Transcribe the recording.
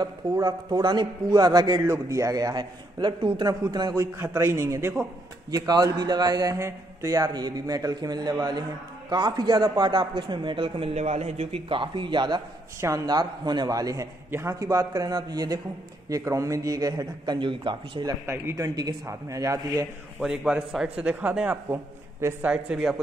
थोड़ा थोड़ा नहीं पूरा रगेड लुक दिया गया है, मतलब टूटना फूटना का कोई खतरा ही नहीं है। देखो ये काउल भी लगाए गए हैं, तो यार ये भी मेटल के मिलने वाले हैं। काफ़ी ज़्यादा पार्ट आपको इसमें मेटल के मिलने वाले हैं, जो कि काफ़ी ज़्यादा शानदार होने वाले हैं। यहाँ की बात करें ना तो ये देखो ये क्रोम में दिए गए हैं ढक्कन, जो कि काफ़ी सही लगता है। E20 के साथ में आ जाती है। और एक बार इस साइड से दिखा दें आपको, तो इस साइड से भी आपको।